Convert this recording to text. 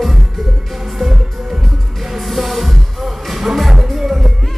Look at the past, look at the play, you can just let us know. I'm Robin Hood on the beat.